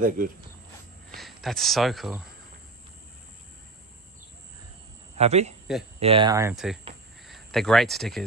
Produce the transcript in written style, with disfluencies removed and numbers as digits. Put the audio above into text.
They're good. That's so cool. Happy? Yeah. Yeah, I am too. They're great stickers.